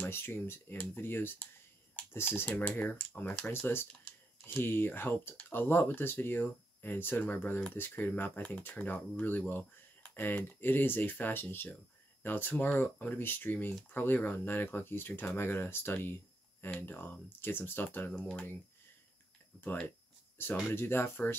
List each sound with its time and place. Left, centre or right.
0.1 s speech: left
18.1 s speech: centre
19.5 s speech: centre
20.3 s speech: left